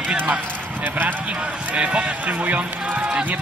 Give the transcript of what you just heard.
Wydmach Brackich, powstrzymując.